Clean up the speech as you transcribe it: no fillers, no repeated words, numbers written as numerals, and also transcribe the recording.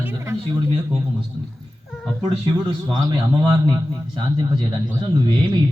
అని చెప్పని శివుడి మీద కోపం వస్తుంది. అప్పుడు శివుడు స్వామి అమ్మవారిని శాంతింపజేయడానికి కోసం నువ్వేమి